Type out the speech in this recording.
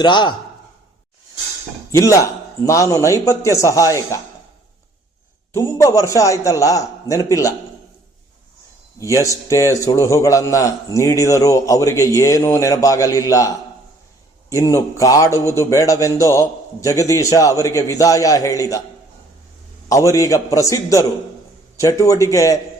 ಇಲ್ಲ, ನಾನು ನೈಪಥ್ಯ ಸಹಾಯಕ. ತುಂಬ ವರ್ಷ ಆಯ್ತಲ್ಲ, ನೆನಪಿಲ್ಲ. ಎಷ್ಟೇ ಸುಳುಹುಗಳನ್ನು ನೀಡಿದರೂ ಅವರಿಗೆ ಏನೂ ನೆನಪಾಗಲಿಲ್ಲ. ಇನ್ನು ಕಾಡುವುದು ಬೇಡವೆಂದು ಜಗದೀಶ ಅವರಿಗೆ ವಿದಾಯ ಹೇಳಿದ. ಅವರೀಗ ಪ್ರಸಿದ್ಧರು. ಚಟುವಟಿಕೆ.